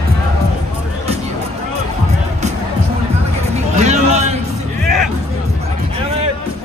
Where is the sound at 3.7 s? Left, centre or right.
Centre.